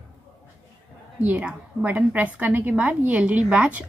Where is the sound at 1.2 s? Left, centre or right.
Centre.